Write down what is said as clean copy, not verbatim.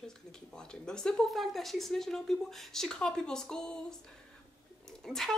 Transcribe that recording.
Just gonna keep watching. The simple fact that she's snitching on people, she called people schools. Tell